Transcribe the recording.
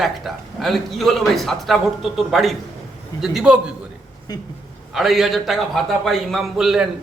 একটা। তাহলে কি হলো ভাই, 7টা ভোট তো তোর বাড়ির, যে দিব কি করে? 2500 টাকা ভাতা পাই। ইমাম বললেন।